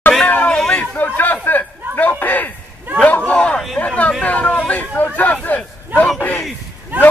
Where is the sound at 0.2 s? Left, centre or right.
Centre.